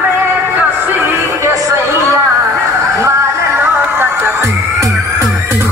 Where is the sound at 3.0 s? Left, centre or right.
Right.